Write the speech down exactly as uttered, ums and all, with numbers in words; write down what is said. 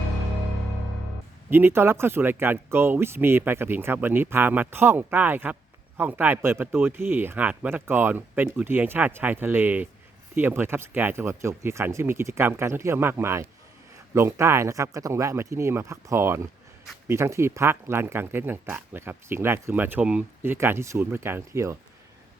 ยินดีต้อนรับเข้าสู่รายการ Go with me ไปกับผิงครับ วันนี้พามาท่องใต้ครับ ท่องใต้เปิดประตูที่หาดมะละกรเป็นอุทยานชาติชายทะเล ที่อำเภอทับสแกจังหวัดประจวบคีรีขันธ์ซึ่งมีกิจกรรมการท่องเที่ยวมากมาย ลงใต้นะครับก็ต้องแวะมาที่นี่มาพักผ่อน มีทั้งที่พักลานกางเต็นท์ต่างๆนะครับ สิ่งแรกคือมาชมนิทรรศการที่ศูนย์บริการท่องเที่ยว